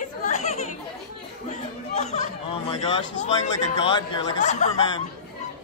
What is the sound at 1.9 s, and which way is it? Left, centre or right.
Chatter, centre.